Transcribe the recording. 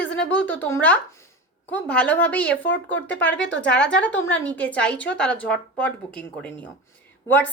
Reasonable, তো তোমরা খুব ভালোভাবেই এফোর্ড করতে পারবে। তো যারা যারা তোমরা নিতে চাইছো, তারা ঝটপট বুকিং করে নিও। হোয়াটসঅ্যাপ।